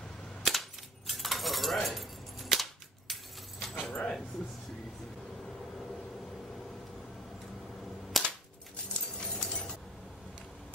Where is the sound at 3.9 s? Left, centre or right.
Centre.